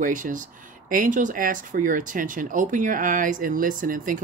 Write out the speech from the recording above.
Angels ask for your attention. Open your eyes and listen and think.